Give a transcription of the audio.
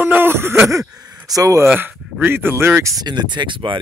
Don't know. So read the lyrics in the text body.